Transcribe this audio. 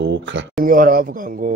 Bimwe bahora bavuga ngo.